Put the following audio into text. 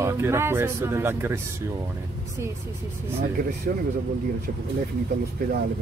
Che era questo dell'aggressione. Sì. Ma aggressione cosa vuol dire? Cioè, lei è finita all'ospedale?